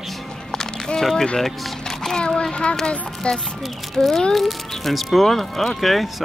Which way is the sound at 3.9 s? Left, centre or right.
Centre.